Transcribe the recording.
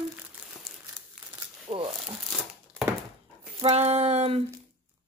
From